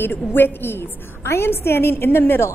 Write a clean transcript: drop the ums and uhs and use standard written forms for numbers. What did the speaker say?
With ease. I am standing in the middle.